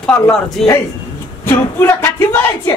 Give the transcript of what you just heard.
फलर जी। चुप पूरा कथी बोलै छियै?